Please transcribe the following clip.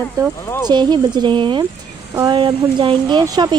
अब तो 6 ही बज रहे हैं और अब हम जाएंगे शॉपिंग।